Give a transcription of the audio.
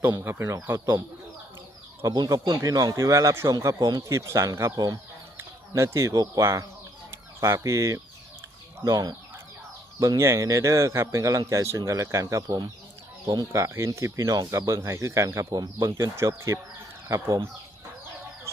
ต้มครับพี่น้องข้าวต้ม ขอบคุณขอบคุณพี่น้องที่แวะรับชมครับผมคลิปสั่นครับผม นาทีกว่าๆฝากพี่ น้อง เบิ่งแย่งให้ในเด้อครับเป็นกำลังใจซึ่งกันและกันครับผม ผมกะเห็นคลิปพี่น้องกับเบิ่งให้คือกันครับผมเบิ่งจนจบคลิปครับผม